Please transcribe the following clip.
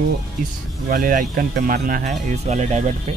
तो इस वाले आइकन पे मारना है, इस वाले डाइवर्ट पे।